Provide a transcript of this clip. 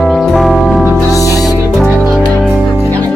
వెనకాలకి వెళ్ళిపోవచ్చు కదా.